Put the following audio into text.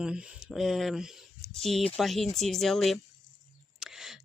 Ті пагінці взяли.